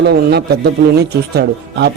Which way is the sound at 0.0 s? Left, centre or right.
Right.